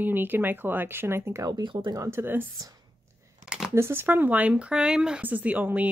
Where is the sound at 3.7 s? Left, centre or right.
Right.